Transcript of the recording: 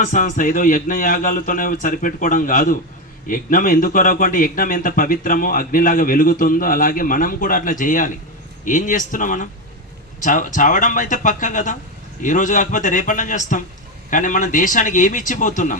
సంస్థ ఏదో యజ్ఞయాగాలతోనే సరిపెట్టుకోవడం కాదు. యజ్ఞం ఎందుకొరకు అంటే యజ్ఞం ఎంత పవిత్రమో అగ్నిలాగా వెలుగుతుందో అలాగే మనం కూడా అట్లా చేయాలి. ఏం చేస్తున్నాం మనం? చావడం అయితే పక్క కదా, ఈ రోజు కాకపోతే రేపన్నా చేస్తాం. కానీ మన దేశానికి ఏమి ఇచ్చిపోతున్నాం?